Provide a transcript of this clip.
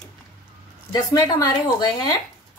10 minute हमारे हो गए हैं।